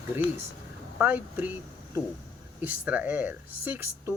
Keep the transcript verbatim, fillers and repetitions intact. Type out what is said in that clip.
Greece five three two, Israel six two.